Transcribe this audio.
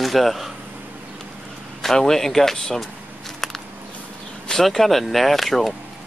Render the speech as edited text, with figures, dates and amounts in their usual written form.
And I went and got some kind of natural.